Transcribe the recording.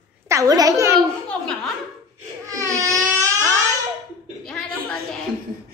Tự để cho em. Con nhỏ. Thôi, chị hai đốt lên cho em.